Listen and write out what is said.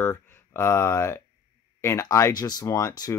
And I just want to